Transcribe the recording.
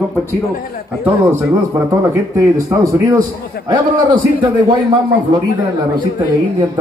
Compa Chiro, a todos, saludos para toda la gente de Estados Unidos. Allá para la racita de Guaymama, Florida, la racita de Indian.